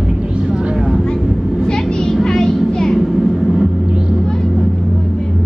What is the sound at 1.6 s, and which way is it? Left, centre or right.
Vehicle, centre.